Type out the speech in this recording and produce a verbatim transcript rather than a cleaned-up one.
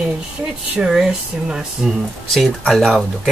Shitsuresimasu. Mm-hmm. Say it aloud, okay?